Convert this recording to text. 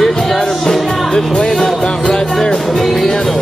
This landed about right there from the piano.